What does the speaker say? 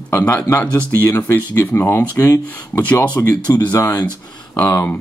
Not just the interface you get from the home screen, but you also get two designs.